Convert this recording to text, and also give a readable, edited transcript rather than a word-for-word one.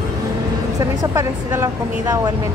Se me hizo parecida la comida o el menú.